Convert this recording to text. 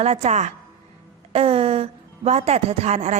ละจ้ะ เออ ว่าแต่เธอทานอะไร